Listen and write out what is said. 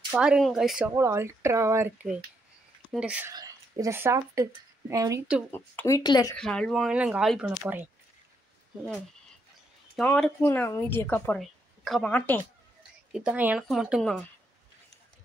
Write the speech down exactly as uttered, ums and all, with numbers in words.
பாருங்க கைஸ், எவ்வளோ அல்ட்ராவாக இருக்குது. இந்த இதை சாப்பிட்டு என் வீட்டு வீட்டில் இருக்கிற அல்வாவெல்லாம் காலி பண்ண போகிறேன். யாருக்கும் நான் மீதி வைக்க போகிறேன், வைக்க மாட்டேன். இதுதான் எனக்கு மட்டும்தான்.